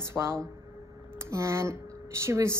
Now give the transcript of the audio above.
As well. And she was